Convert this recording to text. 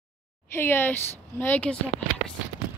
Hey guys, Meg is the box.